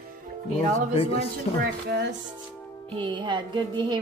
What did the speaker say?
He ate all of his lunch and breakfast. He had good behavior.